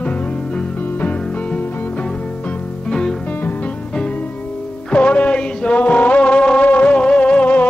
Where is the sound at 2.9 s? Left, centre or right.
Centre.